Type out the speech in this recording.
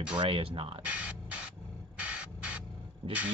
Gray is not. I'm just